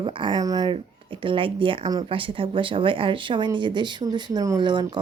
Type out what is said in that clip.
আর আমার একটা লাইক দিয়ে আমার পাশে থাকবা সবাই। আর সবাই নিজেদের সুন্দর সুন্দর মূল্যবান।